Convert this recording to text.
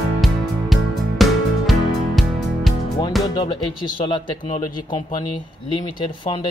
Guangzhou WH Solar Technology Company Limited, founded